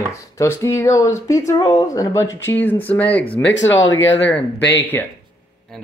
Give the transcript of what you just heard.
Tostitos pizza rolls and a bunch of cheese and some eggs. Mix it all together and bake it. And